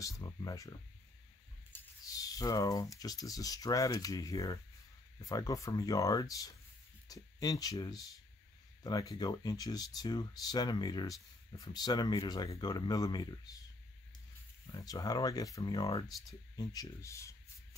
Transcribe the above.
System of measure. So just as a strategy here, if I go from yards to inches, then I could go inches to centimeters, and from centimeters I could go to millimeters. All right, so how do I get from yards to inches?